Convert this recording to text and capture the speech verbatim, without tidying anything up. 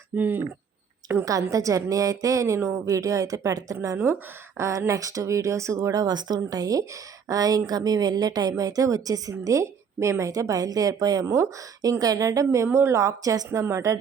ఇంకా అంత జర్నీ అయితే నేను వీడియో అయితే పెడుతున్నాను. నెక్స్ట్ వీడియోస్ కూడా వస్తుంటాయి. ఇంకా మేము వెళ్ళే టైం అయితే వచ్చేసింది. మేమైతే బయలుదేరిపోయాము. ఇంకా ఏంటంటే మేము లాక్ చేస్తున్నాం అన్నమాట.